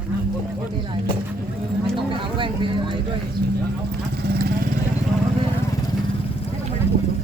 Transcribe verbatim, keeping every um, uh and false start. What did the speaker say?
ต้องไปเอาแว่นไปอะไรด้วย